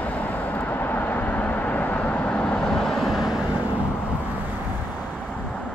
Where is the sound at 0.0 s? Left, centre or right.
Centre.